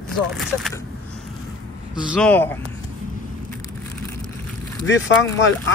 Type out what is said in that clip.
So, zack. So. Wir fangen mal